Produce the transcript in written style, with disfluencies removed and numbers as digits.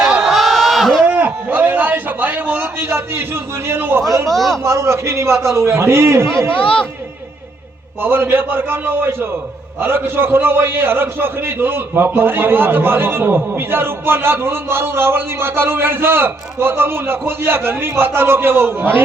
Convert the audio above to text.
આ વેળાએ સભાએ બોલતી જાતી શું દુનિયાનું વખણું ધૂણું મારું રખીની માતાનું વેણ. પવન બે પ્રકારનો હોય છે, હરખ શોખનો હોય એ હરખ શોખની ધૂણું. મારી વાત મારી બીજા રૂપમાં ના ધૂણું મારું રાવણની માતાનું વેણ છે, તો તો હું નખોદિયા ઘરની માતાનો કેવો.